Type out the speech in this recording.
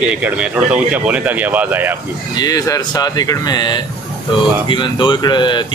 एकड़ में? थोड़ा सा ऊंचा बोलें ताकि आवाज़ आए आपकी। ये सर 7 एकड़ में है, तो तकरीबन 2 एकड़।